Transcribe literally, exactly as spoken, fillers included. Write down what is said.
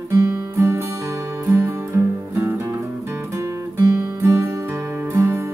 (no speech)